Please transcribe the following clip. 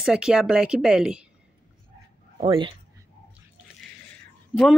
Essa aqui é a Black Belly. Olha. Vamos.